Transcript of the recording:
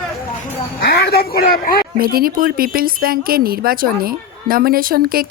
একদম করে। মেদিনীপুর পিপলস ব্যাংকের নির্বাচনে নমিনেশনকে।